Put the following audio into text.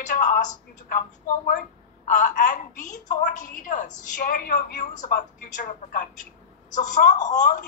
Ask you to come forward and be thought leaders, share your views about the future of the country. So from all